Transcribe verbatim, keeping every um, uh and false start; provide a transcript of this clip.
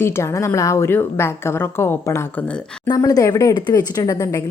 ാണ് നമ്മൾ ആ ഒരു ബാക്ക് കവറൊക്കെ ഓപ്പൺ ആക്കുന്നത്. നമ്മളിത് എവിടെ എടുത്ത് വെച്ചിട്ടുണ്ടെന്നുണ്ടെങ്കിൽ.